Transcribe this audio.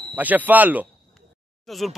Ma c'è fallo. Sul